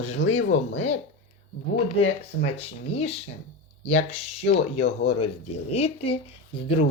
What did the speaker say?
Можливо, мед буде смачнішим, якщо його розділити з друзями.